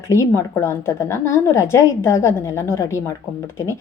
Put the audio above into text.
Clean ಮಾಡ್ಕೊಳ್ಳೋ ಅಂಥದ್ದನ್ನು ನಾನು ರಜೆ ಇದ್ದಾಗ ಅದನ್ನೆಲ್ಲನೂ ರೆಡಿ ಮಾಡ್ಕೊಂಡ್ಬಿಡ್ತೀನಿ.